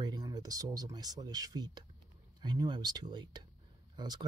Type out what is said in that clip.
Under the soles of my sluggish feet. I knew I was too late. I was glad.